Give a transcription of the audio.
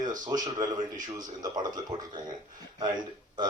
Social relevant issues இந்த படத்தில் போட்டிருக்காங்க. அண்ட்